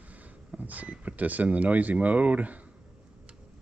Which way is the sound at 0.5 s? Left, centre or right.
Right.